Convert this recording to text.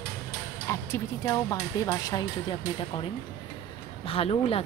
অ্যাক্টিভিটিটাও বাড়বে বাসায় যদি আপনি এটা করেন, ভালোও লাগবে।